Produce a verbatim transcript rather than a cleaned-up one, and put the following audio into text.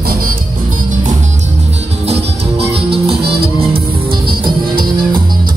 (no speech)